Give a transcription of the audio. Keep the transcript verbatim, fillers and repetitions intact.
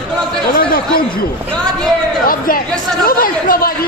Kolana Kądziu! Dobrze, próbuj wprowadzić.